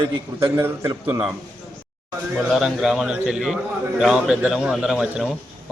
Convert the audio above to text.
కృతజ్ఞతలు తెలుపుతున్నాము. బొల్లారం గ్రామం నుంచి వెళ్ళి గ్రామ పెద్దలము అందరం వచ్చినాము.